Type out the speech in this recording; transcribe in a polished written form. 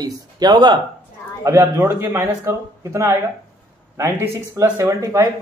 क्या होगा? अभी आप जोड़ के माइनस करो, कितना आएगा? 96 प्लस 75।